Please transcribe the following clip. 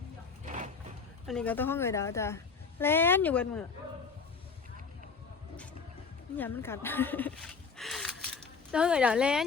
อันนี้ก็ต้องห้องเงยดาวจ้ะแล่นอยู่เบิดมือ นี่ยมันกัด ต้องเงยดาวแล่น.